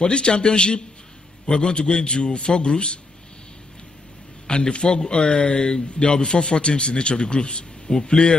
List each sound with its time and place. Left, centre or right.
0.0 s speech: left
4.5 s speech: left